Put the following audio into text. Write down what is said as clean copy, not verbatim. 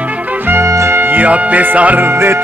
Y a pesar de